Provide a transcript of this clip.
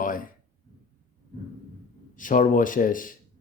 সর্বশেষ।